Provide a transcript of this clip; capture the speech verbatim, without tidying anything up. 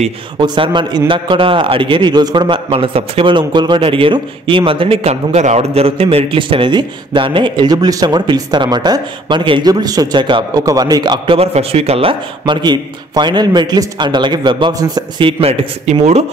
ఒకసారి మన ఇందాక కూడా అడిగారు, ఈ రోజు కూడా మన సబ్స్క్రైబర్లు ఇంకోళ్ళు కూడా అడిగారు. ఈ మంత్ కన్ఫర్మ్గా రావడం జరుగుతుంది మెరిట్ లిస్ట్ అనేది. దాన్నే ఎలిజిబుల్ లిస్ట్ అని కూడా పిలుస్తారన్నమాట. మనకి ఎలిజిబుల్ లిస్ట్ వచ్చాక ఒక one week October first week కల్లా మనకి final merit list and అలాగే web options seat matrix ఈ మూడు.